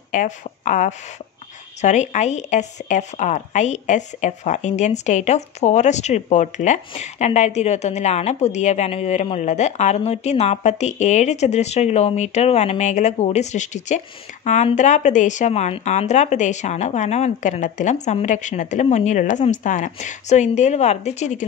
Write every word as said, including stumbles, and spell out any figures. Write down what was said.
F F sorry I S F R I S F R Indian State of Forest റിപ്പോർട്ടിൽ രണ്ടായിരത്തി ഇരുപത്തൊന്നിലാണ് പുതിയ വനവിവരമുള്ളത്. അറുന്നൂറ്റി നാൽപ്പത്തി ഏഴ് ചതുരശ്ര കിലോമീറ്റർ വനമേഖല കൂടി സൃഷ്ടിച്ച് ആന്ധ്രാപ്രദേശമാണ് ആന്ധ്രാപ്രദേശാണ് വനവൽക്കരണത്തിലും സംരക്ഷണത്തിലും മുന്നിലുള്ള സംസ്ഥാനം. സോ ഇന്ത്യയിൽ വർദ്ധിച്ചിരിക്കുന്ന.